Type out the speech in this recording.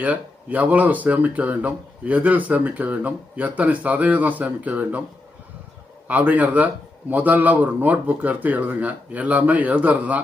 எவ்வளவு சேமிக்க வேண்டும், எதில் சேமிக்க வேண்டும், எத்தனை சதவீதம் சேமிக்க வேண்டும் அப்படிங்கிறத முதல்ல ஒரு நோட் புக் எடுத்து எழுதுங்க. எல்லாமே எழுதுறது தான்.